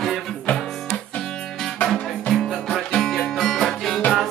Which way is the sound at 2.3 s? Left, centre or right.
Centre.